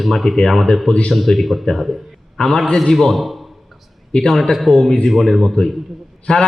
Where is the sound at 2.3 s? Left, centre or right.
Centre.